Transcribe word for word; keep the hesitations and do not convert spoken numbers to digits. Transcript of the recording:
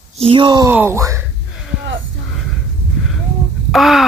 Yo. Ah.